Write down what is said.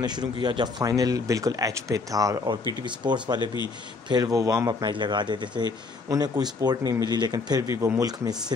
शुरू किया जब फाइनल बिल्कुल एज पे था और पीटीवी स्पोर्ट्स वाले भी फिर वो warm up match लगा देते थे। उन्हें कोई सपोर्ट नहीं मिली, लेकिन फिर भी वो मुल्क में।